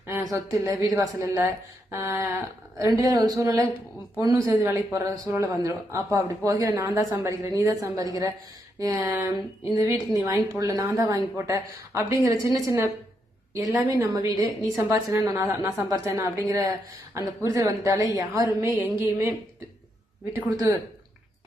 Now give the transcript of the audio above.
சொத்து இல்லை, வீடு வாசல் இல்லை, ரெண்டு பேரும் ஒரு சூழ்நிலை, பொண்ணும் சேர்ந்து வேலைக்கு போகிற சூழ்நிலை வந்துடும். அப்போ அப்படி போகிற நான் தான் சம்பாதிக்கிறேன், நீ தான் சம்பாதிக்கிற, இந்த வீட்டுக்கு நீ வாங்கி போடல, நான் தான் வாங்கி போட்டேன் அப்படிங்கிற சின்ன சின்ன எல்லாமே நம்ம வீடு, நீ சம்பாரிச்சேன்னா நான் சம்பாரிச்சேனா அப்படிங்கிற அந்த புரிதல் வந்துட்டாலே யாருமே எங்கேயுமே விட்டு கொடுத்து.